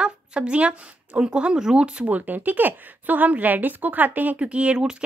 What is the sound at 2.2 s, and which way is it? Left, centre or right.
A woman's voice, right.